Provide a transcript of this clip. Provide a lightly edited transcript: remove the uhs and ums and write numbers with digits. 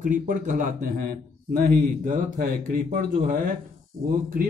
Creeper कहलाते हैं। नहीं, गलत है। क्रीपर जो है वो।